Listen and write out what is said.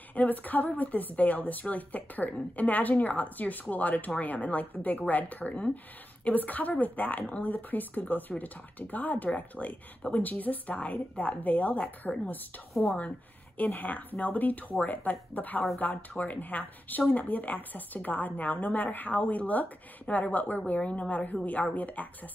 And it was covered with this veil, this really thick curtain. Imagine your school auditorium and like the big red curtain. It was covered with that, and only the priest could go through to talk to God directly. But when Jesus died, that veil, that curtain was torn in half. Nobody tore it, but the power of God tore it in half, showing that we have access to God now. No matter how we look, no matter what we're wearing, no matter who we are, we have access.